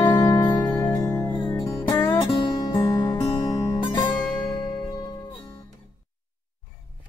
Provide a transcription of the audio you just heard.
(no speech)